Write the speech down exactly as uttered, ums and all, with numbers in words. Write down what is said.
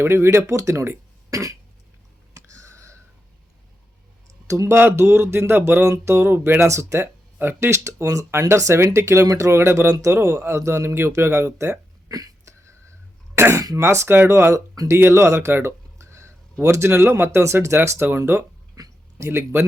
Video ಪೂರ್ತಿ ನೋಡಿ. ತುಂಬ ದೂರದಿಂದ ಬರೋವಂಥವ್ರು ಬೇಡ ಅನಿಸುತ್ತೆ. ಅಟ್ಲೀಸ್ಟ್ ಒಂದು under seventy kilometre ಒಳಗಡೆ ಬರೋಂಥವ್ರು ಅದು ನಿಮಗೆ ಉಪಯೋಗ ಆಗುತ್ತೆ. Marks card, D ಎಲ್ಲು, ಆಧಾರ್ ಕಾರ್ಡು ಒರಿಜಿನಲ್ಲು ಮತ್ತು ಒಂದು ಸೆಟ್ ಜೆರಾಕ್ಸ್ ತೊಗೊಂಡು ಇಲ್ಲಿಗೆ ಬನ್ನಿ.